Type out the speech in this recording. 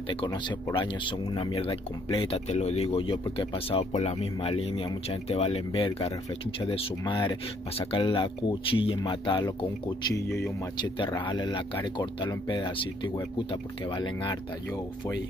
Te conoce por años, son una mierda completa, te lo digo yo porque he pasado por la misma línea. Mucha gente vale en verga, reflechucha de su madre, pa' sacarle la cuchilla y matarlo con un cuchillo y un machete, rajarle la cara y cortarlo en pedacitos, hijo de puta, porque valen harta. Yo fui.